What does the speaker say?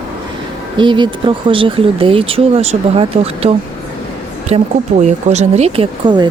І від прохожих людей чула, що багато хто прям купує кожен рік як.